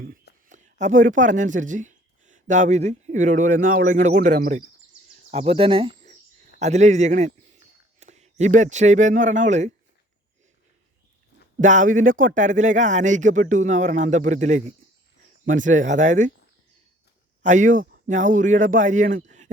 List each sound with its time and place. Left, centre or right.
0.4 s a man's voice: right
11.6 s speech: right
17.4 s speech: right